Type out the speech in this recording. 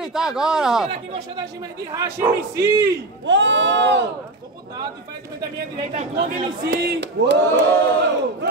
Tá agora, rapaz. Quem gostou das rimas de Racha MC? Uou! Computado, diferentemente da minha direita, Kong MC. Uou!